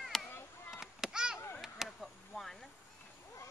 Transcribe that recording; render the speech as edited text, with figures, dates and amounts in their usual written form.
We're going to put 1.